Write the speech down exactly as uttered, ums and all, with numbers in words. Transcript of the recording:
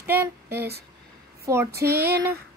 Then is fourteen.